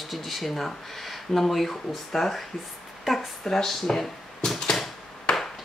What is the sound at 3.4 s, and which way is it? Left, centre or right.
Speech, centre.